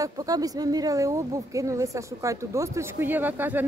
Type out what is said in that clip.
Так, поки ми міряли обувь, кинулися шукати ту досточку, Єва каже.